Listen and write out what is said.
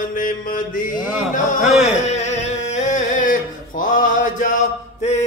Medina है, ख्वाजा।